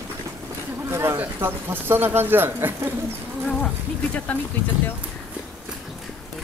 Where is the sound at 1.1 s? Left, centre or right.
Right.